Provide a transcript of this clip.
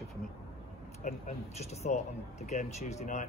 For me. And just a thought on the game Tuesday night.